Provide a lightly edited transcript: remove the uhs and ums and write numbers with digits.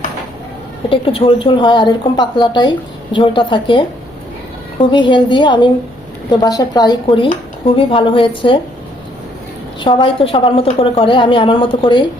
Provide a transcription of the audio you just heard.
এটা একটু ঝোল ঝোল হয়, আর এরকম পাতলাটাই ঝোলটা থাকে। খুবই হেলদি, আমি তো বাসায় প্রায়ই করি, খুবই ভালো হয়েছে। সবাই তো সবার মতো করে করে, আমি আমার মতো করেই।